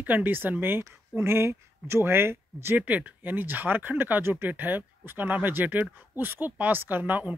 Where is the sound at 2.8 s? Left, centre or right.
Right.